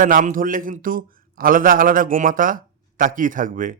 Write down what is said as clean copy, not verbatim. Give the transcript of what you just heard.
নাম ধরলে কিন্তু আলাদা আলাদা গোমাতা তাকিয়ে থাকবে।